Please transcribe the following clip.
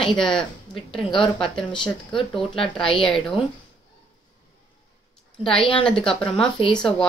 இதை விட்டுருங்க ஒரு 10 நிமிஷத்துக்கு. டோட்டலாக ட்ரை ஆகிடும். ட்ரை ஆனதுக்கப்புறமா ஃபேஸை